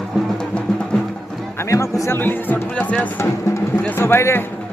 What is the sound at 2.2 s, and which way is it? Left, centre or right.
Speech, left.